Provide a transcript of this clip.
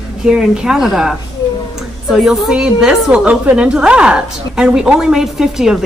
Here in Canada. So you'll see this will open into that. And we only made 50 of